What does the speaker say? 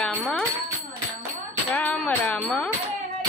Rama Rama Rama.